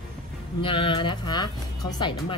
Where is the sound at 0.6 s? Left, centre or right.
Centre.